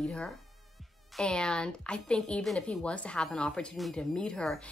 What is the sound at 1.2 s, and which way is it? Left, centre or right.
A woman's voice, left.